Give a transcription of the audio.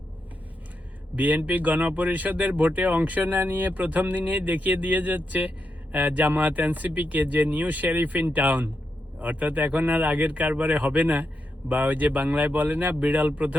BNP গণপরিষদের ভোটে অংশ না নিয়ে প্রথম দিনেই দেখিয়ে দিয়ে যাচ্ছে জামায়াত এনসিপিকে যে new sheriff in town, অর্থাৎ এখন আর আগের কারবারে হবে না, বা ওই যে বাংলায় বলে না বিড়াল প্রথম।